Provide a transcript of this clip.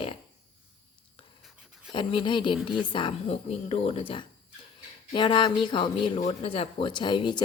8 แอดมินให้เด่นที่ 36 วิ่งรูดนะจ๊ะ แนวทางมีเขามีรถนะจ๊ะโปรดใช้วิจ